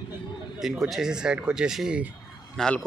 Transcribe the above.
దీనికి వచ్చేసి సైడ్కి వచ్చేసి 4.